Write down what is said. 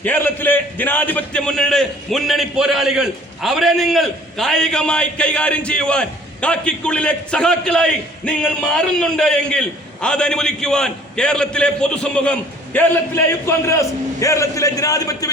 കേരളത്തിലെ ജനാധിപത്യ മുന്നണിയുടെ മുന്നണി പോരാളികൾ, അവരെ നിങ്ങൾ കായികമായി കൈകാര്യം ചെയ്യുവാൻ കാക്കിക്കുള്ളിലെ സഖാക്കളായി നിങ്ങൾ മാറുന്നുണ്ട് എങ്കിൽ അതനുവദിക്കുവാൻ കേരളത്തിലെ പൊതുസമൂഹം, കേരളത്തിലെ യൂത്ത് കോൺഗ്രസ്, കേരളത്തിലെ ജനാധിപത്യ.